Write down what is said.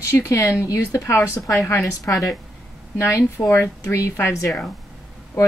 You can use the power supply harness product 94350 or